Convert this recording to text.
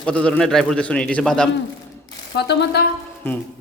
কত ধরনের dry fruit দেখছুন? এটি হচ্ছে বাদাম। প্রথমত।